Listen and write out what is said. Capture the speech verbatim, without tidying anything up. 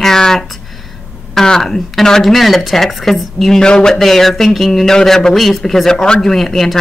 At um, an argumentative text, because you know what they are thinking, you know their beliefs because they're arguing it the entire